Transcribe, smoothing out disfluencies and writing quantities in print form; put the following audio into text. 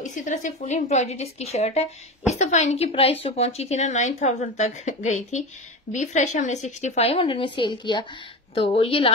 इसी तरह से फुल एम्ब्रॉयडर्ड इसकी शर्ट है। इस दफा इनकी प्राइस जो पहुंची थी ना 9000 तक गई थी। बी फ्रेश हमने 6500 में सेल किया। तो ये।